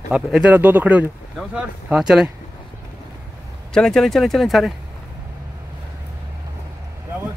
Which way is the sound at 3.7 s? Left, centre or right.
Centre.